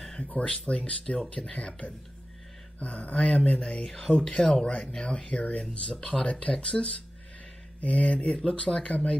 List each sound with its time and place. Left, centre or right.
0.2 s speech: left
2.8 s speech: left
3.3 s speech: left